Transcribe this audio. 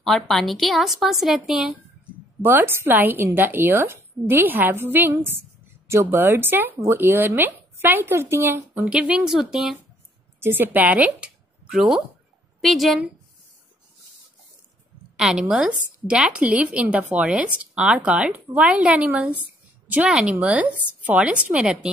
और पानी के आसपास रहते हैं। Birds fly in the air, they have wings. जो बर्ड्स हैं वो एयर में फ्लाई करती हैं, उनके विंग्स होते हैं, जैसे parrot, crow, pigeon. Animals that live in the forest are called wild animals. जो एनिमल्स फॉरेस्ट में रहते हैं।